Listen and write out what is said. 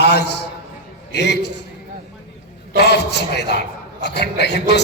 आज एक टॉपचं मैदान, अखंड हिंदू.